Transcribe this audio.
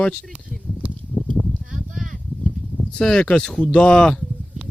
Бачите? Це якась худа.